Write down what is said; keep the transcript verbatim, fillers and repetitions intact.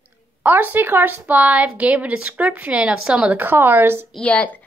R C Cars five gave a description of some of the cars, yet